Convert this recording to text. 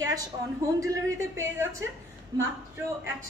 Cash on home ডেলিভারিতে পেয়ে যাচ্ছেন মাত্র।